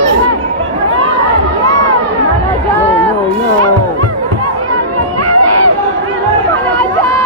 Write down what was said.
No, no, no.